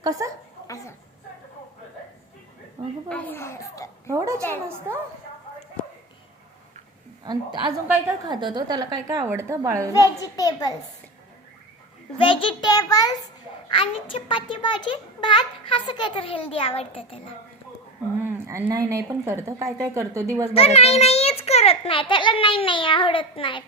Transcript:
कसं? असं. अगं बाई, एवढं छान असतं. आणि अजून काय काय खातो तो? त्याला काय काय आवडतं बाळाला? व्हेजिटेबल्स, व्हेजिटेबल्स आणि चपाती, भाजी, भात, असं काहीतरी हेल्दी आवडतं त्याला. आणि नाही नाही पण करतो. काय काय करतो दिवसभरात? तो नाही नाहीच करत नाही, त्याला नाही नाही आवडत नाही.